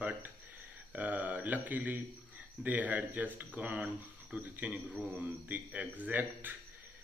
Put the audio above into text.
But luckily, they had just gone to the changing room. The exact